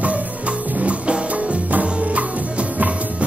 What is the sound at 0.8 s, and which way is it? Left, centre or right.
Music, right.